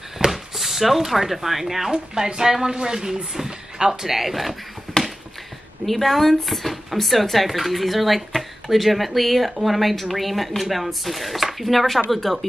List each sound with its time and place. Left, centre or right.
0.3 s speech: centre
2.2 s speech: right; by 4.6 s centre
5.0 s a sound: left
5.9 s speech: centre